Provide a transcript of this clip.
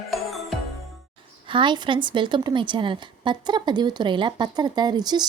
Hi friends, welcome to my channel. பத்திரப்பதிவு துறையில் பத்திரத்தை ரிஜிஸ்டர்.